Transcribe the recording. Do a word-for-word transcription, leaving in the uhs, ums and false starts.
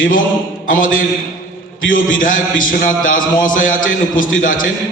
এবং আমাদের প্রিয় বিধায়ক বিশ্বনাথ দাস মহাশয় আছেন, উপস্থিত আছেন।